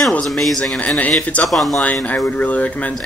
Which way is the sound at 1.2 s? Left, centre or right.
Centre.